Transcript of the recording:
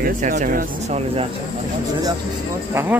Charchamaysiz, sog'ligingiz yaxshi. Rahmat.